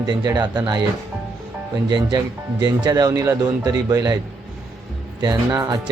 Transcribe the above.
त्यांच्याकडे आता नाही आहेत. पण ज्यांच्या ज्यांच्या दावणीला दोन तरी बैल आहेत त्यांना आजच्या.